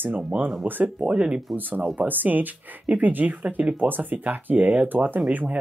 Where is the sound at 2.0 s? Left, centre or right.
Right.